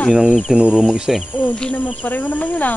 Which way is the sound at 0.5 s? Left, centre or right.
Right.